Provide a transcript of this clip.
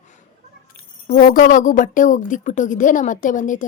ಹೋಗೋವಾಗೂ ಬಟ್ಟೆ ಒಗ್ದಿಕ್ಬಿಟ್ಟೋಗಿದ್ದೆ. ನಮ್ಮ ಅತ್ತೆ ಬಂದಿದ್ದ.